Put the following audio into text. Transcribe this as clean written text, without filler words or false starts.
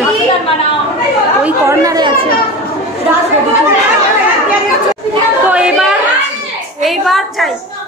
ওই কর্নারে আছে। তো এবার চাই।